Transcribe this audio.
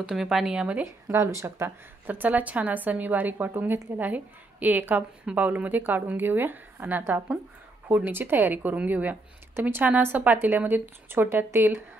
तुम्ही पाणी यामध्ये घालू शकता. तर चला छान असं मी बारीक वाटून घेतलेलं आहे, एका बाउलमध्ये काढून घेऊया आणि आता आपण फोडणीची तयारी करून घेऊया. तर मी छान असं पातेल्यामध्ये छोट्या तेल.